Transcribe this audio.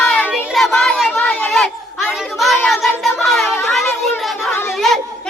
நின்ற மாய மாயவேல், அழகு மாய கண்ட மாய யானை.